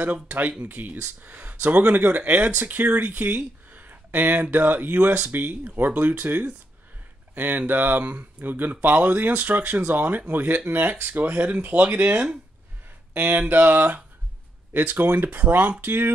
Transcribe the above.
Of TitanKeys. So we're going to go to add security key and USB or Bluetooth, and we're going to follow the instructions on it. We'll hit next. Go ahead and plug it in, and it's going to prompt you.